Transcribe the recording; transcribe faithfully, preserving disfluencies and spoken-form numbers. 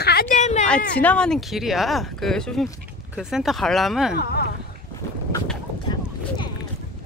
가자며. 아니, 지나가는 길이야. 그 쇼핑 그 센터 가려면.